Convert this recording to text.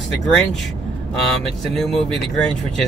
The Grinch. It's the new movie, The Grinch, which is